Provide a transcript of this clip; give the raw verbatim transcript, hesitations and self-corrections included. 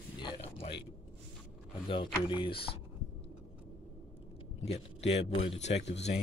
Yeah, like I go through these. Get the Dead Boy Detective Zine.